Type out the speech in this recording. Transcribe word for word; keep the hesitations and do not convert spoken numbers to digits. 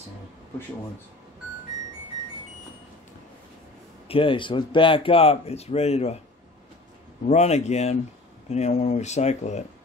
Push it once. Okay, so it's back up. It's ready to run again, depending on when we cycle it.